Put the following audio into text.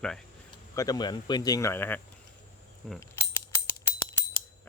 หน่อย ก็จะเหมือนปืนจริงหน่อยนะฮะ